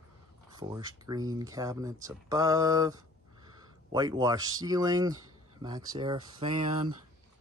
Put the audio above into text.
Forest green cabinets above, whitewash ceiling, Maxxair fan.